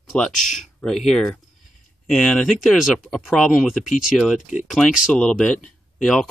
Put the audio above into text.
clutch right here. And I think there's a problem with the PTO. It clanks a little bit. They all